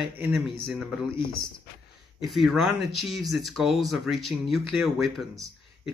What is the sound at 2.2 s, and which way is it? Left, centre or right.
Speech, centre.